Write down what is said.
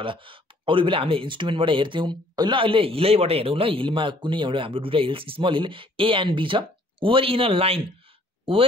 ल, अरू बेला हामीले इन्स्ट्रुमेन्टबाट हेर्थ्यौँ। ल, अहिले हिलैबाट हेरौँ। ल, हिलमा कुनै एउटा हाम्रो दुइटा hills, small hill A and B छ, were in a line.